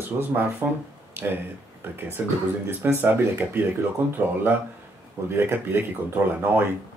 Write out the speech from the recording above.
Sullo smartphone, perché essendo così indispensabile, capire chi lo controlla vuol dire capire chi controlla noi.